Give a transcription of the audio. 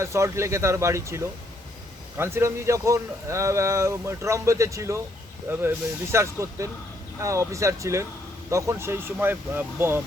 Salt লেকে তার বাড়ি ছিল। কান্সিরামজি যখন ট্রম্বেতে ছিল, রিসার্চ করতেন, অফিসার ছিলেন, তখন সেই সময়।